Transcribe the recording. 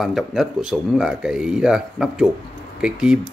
Quan trọng nhất của súng là cái nắp chụp, cái kim.